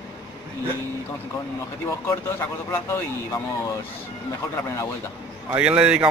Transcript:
Y con objetivos cortos, a corto plazo, y vamos mejor que la primera vuelta. ¿A alguien le dedica?